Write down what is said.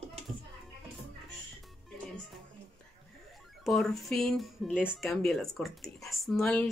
Por fin les cambié las cortinas. No.